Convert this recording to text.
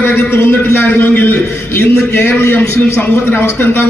രംഗത്ത് വന്നിട്ടില്ലായിരുന്നുവെങ്കിൽ ഇന്ന് കേരളീയ മുസ്ലിം സമൂഹത്തിന്റെ അവസ്ഥ എന്താ?